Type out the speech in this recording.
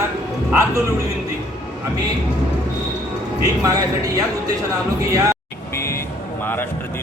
हात जोडून विनंती, आम्ही भीक मागायसाठी याच उद्देशाने आलो की या 1 मे महाराष्ट्र दिन.